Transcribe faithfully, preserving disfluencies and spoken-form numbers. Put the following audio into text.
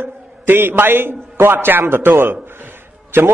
ទីបីគាត់ចាំទទួល។